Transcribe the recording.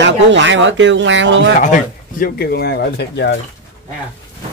Của ngoại mà kêu công an luôn á. Chú kêu công an lại thiệt giờ.